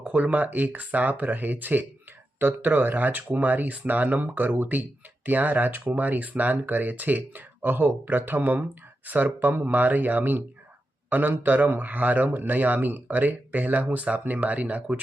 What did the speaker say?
મખોલમાં એક સાપ રહે છે. તત્ર રાજકુમારી સ્નાનમ કરોતિ. ત્યાં રાજકુમારી સ્નાન કરે છે. અહો, પ્રથમમ સર્પમ મારયામિ, અનંતરમ હારમ નયામિ. અરે, પહેલાં હું સાપને મારી નાખું.